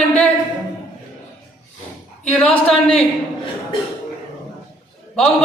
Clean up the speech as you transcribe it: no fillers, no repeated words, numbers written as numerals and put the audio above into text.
అంటే ఈ రాష్ట్రాన్ని బాగు.